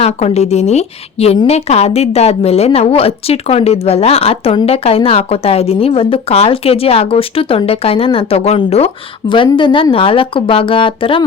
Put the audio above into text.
ಹಾಕೊಂಡಿದ್ದೀನಿ. ಎಣ್ಣೆ ಕಾದಿದ್ದಾದ್ಮೇಲೆ ನಾವು ಹಚ್ಚಿಟ್ಕೊಂಡಿದ್ವಲ್ಲ ಆ ತೊಂಡೆಕಾಯಿನ ಹಾಕೋತಾ ಇದ್ದೀನಿ. ಒಂದು 1/4 kg ಆಗೋಷ್ಟು ತೊಂಡೆಕಾಯಿನ ನಾನು ತಗೊಂಡು ಒಂದನ್ನ 4 ಭಾಗ ಆ ಥರ.